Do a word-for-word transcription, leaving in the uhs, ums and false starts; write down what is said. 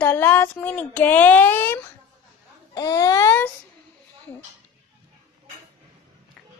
The last mini game is.